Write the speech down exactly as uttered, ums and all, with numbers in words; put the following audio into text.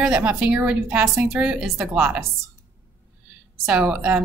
That my finger would be passing through is the glottis. So um,